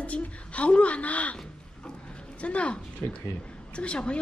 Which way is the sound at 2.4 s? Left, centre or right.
Left.